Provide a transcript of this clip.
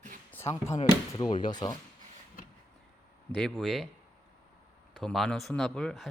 상판을 들어 올려서 내부에 더 많은 수납을 할